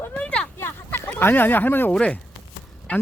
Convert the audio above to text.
놀자. 야, 딱. 아니야, 아니야. 할머니가 오래.